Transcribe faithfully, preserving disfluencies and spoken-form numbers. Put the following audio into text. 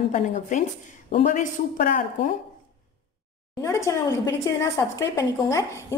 பண்ணுங்கள் ஃப்ரெண்ட்ஸ், ரொம்பவே சூப்பராக இருக்கும். என்னோட சேனல் உங்களுக்கு பிடிச்சதுன்னா சப்ஸ்கிரைப் பண்ணிக்கோங்க.